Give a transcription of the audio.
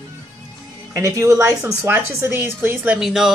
And if you would like some swatches of these, please let me know.